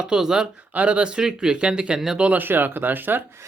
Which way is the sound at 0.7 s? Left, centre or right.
Right.